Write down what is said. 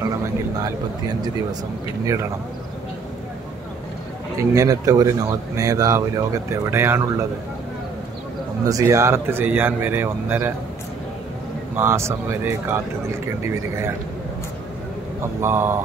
ണമെങ്കിൽ 45 ദിവസം പിന്നിടണം. ഇങ്ങനത്തെ ഒരു നേതാവ് ലോകത്തെവിടെയാണുള്ളത്? ഒന്ന് സിയാറത്ത് ചെയ്യാൻ വരെ 1.5 മാസം വരെ കാത്തു നിൽക്കേണ്ടി വരികയാണ്. അല്ലാ.